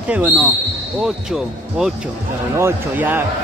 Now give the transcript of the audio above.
Bueno, 8, 8, pero el 8 ya.